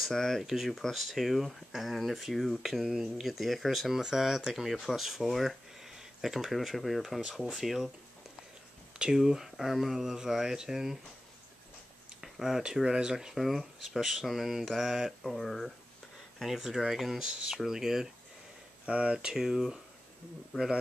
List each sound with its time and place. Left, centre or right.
0.1 s speech: centre
5.8 s a sound: centre
6.8 s speech: centre
9.1 s speech: centre
12.2 s speech: centre
13.3 s speech: centre
16.3 s speech: centre
16.9 s speech: centre
17.2 s speech: centre
18.9 s speech: right
19.1 s speech: centre
20.5 s speech: centre